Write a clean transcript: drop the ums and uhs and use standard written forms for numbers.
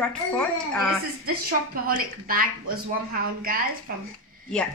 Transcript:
Stratford. This shopaholic bag was £1, guys. From yeah.